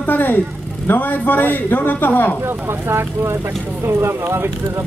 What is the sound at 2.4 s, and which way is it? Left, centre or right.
Speech, right.